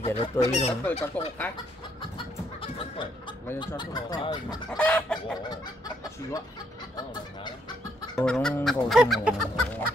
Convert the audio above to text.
Giờ nó tôi rồi. Nó câu xong rồi.